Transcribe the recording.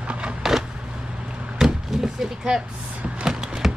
2 sippy cups.